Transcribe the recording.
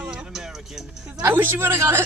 I wish you would have got it.